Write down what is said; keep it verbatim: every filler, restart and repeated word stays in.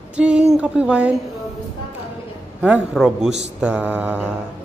Drink kopi wine. Hah, Robusta.